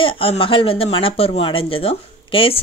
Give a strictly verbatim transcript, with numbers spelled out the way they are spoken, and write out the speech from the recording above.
மகள் வந்து மனப்பருவம் அடைஞ்சதும் கேஸ்.